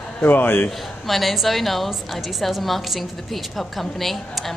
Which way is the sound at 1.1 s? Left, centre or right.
Centre.